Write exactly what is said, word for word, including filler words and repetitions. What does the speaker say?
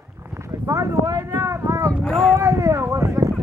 By the way, Dad, I have no idea what six.